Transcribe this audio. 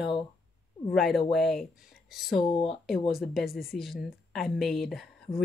right away. So it was the best decision I made.